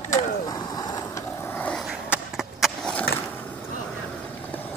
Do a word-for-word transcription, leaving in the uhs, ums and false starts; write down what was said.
Go.